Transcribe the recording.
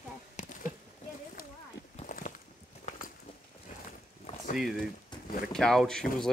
Okay. Yeah, there's a lot. You can see they got a couch. He was